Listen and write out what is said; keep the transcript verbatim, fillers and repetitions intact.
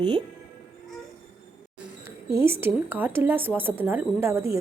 ஈஸ்டின் காற்றில்லா சுவாசத்தினால் உண்டாவது.